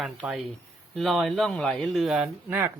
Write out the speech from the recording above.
ไป ลอยล่องไหลเรือนาค